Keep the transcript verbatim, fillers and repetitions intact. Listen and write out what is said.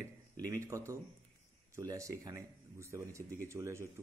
Limit কত চলে আসে এখানে, বুঝতে পারি, নিচের দিকে চলে আসে একটু।